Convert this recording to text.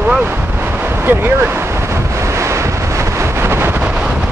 Road. You can hear it.